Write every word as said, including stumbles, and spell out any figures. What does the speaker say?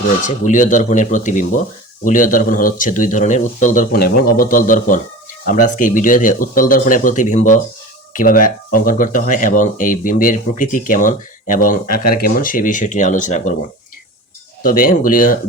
রয়েছে গোলীয় দর্পণের প্রতিবিম্ব। গোলীয় দর্পণ হচ্ছে দুই ধরনের, উত্তল দর্পণ এবং অবতল দর্পণ। আমরা আজকে এই ভিডিওতে উত্তল দর্পণের প্রতিবিম্ব কিভাবে অঙ্কন করতে হয় এবং এই বিম্বের প্রকৃতি কেমন এবং আকার কেমন সেই বিষয়টি নিয়ে আলোচনা করব। তবে গোলীয়।